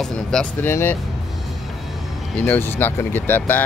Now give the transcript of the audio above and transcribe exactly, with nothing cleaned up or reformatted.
Invested in it. He knows he's not gonna get that back.